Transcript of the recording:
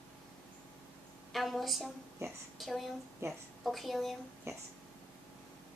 Americium. Yes. Curium. Yes. Berkelium. Yes.